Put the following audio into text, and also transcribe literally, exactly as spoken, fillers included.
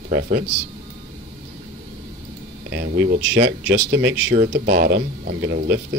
Preference. And we will check just to make sure at the bottom. I'm gonna lift